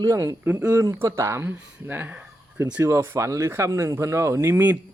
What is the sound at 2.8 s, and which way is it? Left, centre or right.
Speech, right.